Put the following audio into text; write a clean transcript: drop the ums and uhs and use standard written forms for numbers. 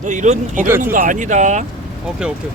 너 이러는 거 아니다. 오케이, 오케이.